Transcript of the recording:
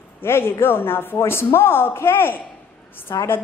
There you go. Now for small cake, start at